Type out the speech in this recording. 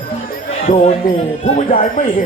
โดนนี่ผู้บรรยายไม่เห็น